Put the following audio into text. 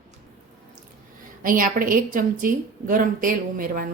અહીંયા આપણે 1 ચમચી ગરમ તેલ ઉમેરવાનું.